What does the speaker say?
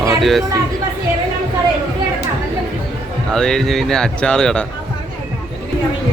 ആദിവാസി. അത് കഴിഞ്ഞ് പിന്നെ അച്ചാറ് കട.